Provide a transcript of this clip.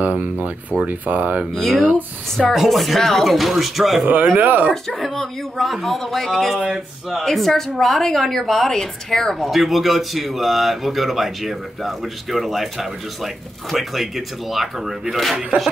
Like 45 minutes. You start to smell. Oh my God, you're the worst driver. I know. The worst drive home. You rot all the way because it starts rotting on your body. It's terrible. Dude, we'll go to my gym. If not, we'll just go to Lifetime and just like quickly get to the locker room. You know what I mean? 'Cause